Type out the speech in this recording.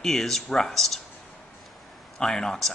Is rust, iron oxide.